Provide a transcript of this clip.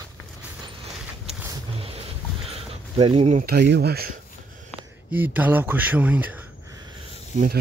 O velhinho não tá aí, eu acho. Ih, tá lá o colchão ainda. Vamos entrar.